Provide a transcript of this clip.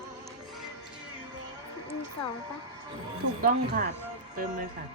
มีสองปะ ถูกต้องค่ะ เติมเลยค่ะ